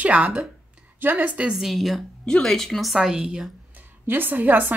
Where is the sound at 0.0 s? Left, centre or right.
Right.